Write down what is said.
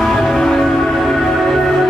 (no speech)